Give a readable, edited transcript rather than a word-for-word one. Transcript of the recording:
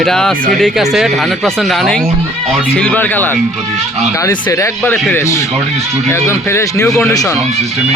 এটা CD cassette, 100% running, silver colour গাড়ির set, একবারে ফ্রেশ, একদম fresh, new condition.